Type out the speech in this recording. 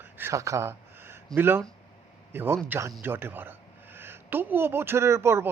শাখা, মিলন এবং যানজটে ভরা। তবুও বছরের পর।